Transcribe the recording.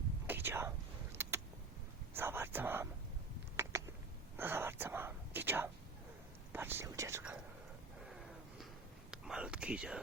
Kicio. Zobacz, co mam. No zobacz, co mam. Kicio. Patrzcie, ucieczka. Malutki idzie.